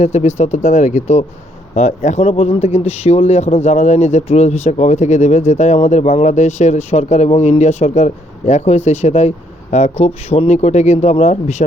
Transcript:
ক্ষেত্রে বিস্তারিত জানিয়ে রাখি। তো এখনও পর্যন্ত কিন্তু শিওরলি এখনও জানা যায়নি যে ট্যুরিস্ট ভিসা কবে থেকে দেবে। যেটাই আমাদের বাংলাদেশের সরকার এবং ইন্ডিয়ার সরকার এক হয়েছে, সেটাই খুব সন্নিকটে কিন্তু আমরা ভিসা।